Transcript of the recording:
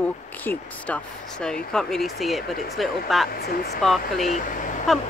More cute stuff, so you can't really see it, but it's little bats and sparkly